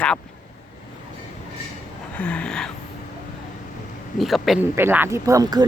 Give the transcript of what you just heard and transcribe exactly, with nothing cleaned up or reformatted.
ครับ นี่ก็เป็นเป็นร้านที่เพิ่มขึ้น